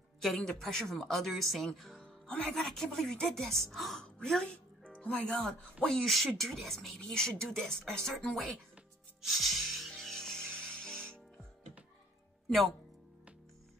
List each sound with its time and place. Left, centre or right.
0.5 s speech: centre
2.2 s a woman's voice: centre
5.3 s speech: centre
9.2 s music: centre